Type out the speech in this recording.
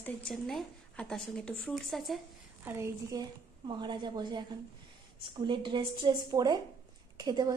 জন্যে, আর তার সঙ্গে একটু ফ্রুটস আছে। আর এইদিকে মহারাজা বসে এখন স্কুলের ড্রেস ট্রেস পরে খেতে বসে।